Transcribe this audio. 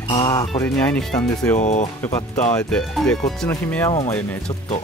ああ、これに会いに来たんですよ。よかった、会えて。で、こっちの姫山までね、ちょっと。